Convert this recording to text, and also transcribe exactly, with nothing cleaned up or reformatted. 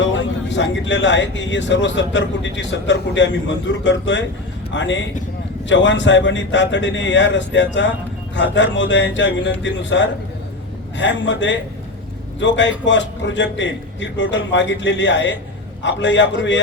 सांगितलेलं आहे की हे सर्व सत्तर कोटीची सत्तर कोटी आम्ही मंजूर करतोय आणि चव्हाण साहेबांनी तातडीने या रस्त्याचा खासदार महोदयांच्या विनंतीनुसार हॅममध्ये जो काही कॉस्ट प्रोजेक्ट येईल ती टोटल मागितलेली आहे. आपलं यापूर्वी.